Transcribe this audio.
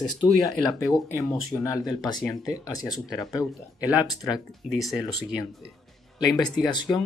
Se estudia el apego emocional del paciente hacia su terapeuta. El abstract dice lo siguiente. La investigación